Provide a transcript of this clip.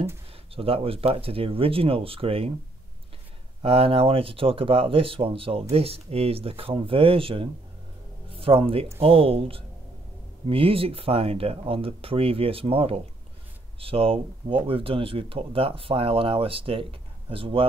So that was back to the original screen. And I wanted to talk about this one. So this is the conversion from the old MusicFinder on the previous model. So what we've done is we've put that file on our stick as well.